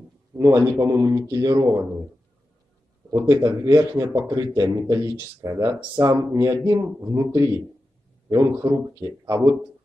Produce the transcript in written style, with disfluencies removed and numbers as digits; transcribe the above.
Ну, они, по-моему, никелированные. Вот это верхнее покрытие металлическое, да, сам неодим внутри, и он хрупкий. А вот